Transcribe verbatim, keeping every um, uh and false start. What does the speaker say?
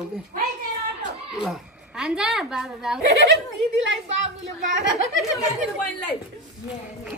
भान्जा बाबु बाबु। दिदीलाई बाबुले। बहिनीलाई।